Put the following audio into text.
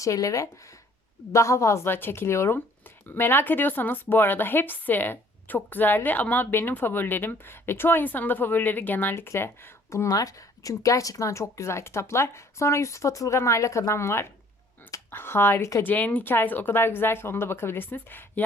Şeylere daha fazla çekiliyorum. Merak ediyorsanız bu arada hepsi çok güzeldi ama benim favorilerim ve çoğu insanın da favorileri genellikle bunlar. Çünkü gerçekten çok güzel kitaplar. Sonra Yusuf Atılgan Aylak Adam var. Harika. Jane'in hikayesi o kadar güzel ki ona da bakabilirsiniz.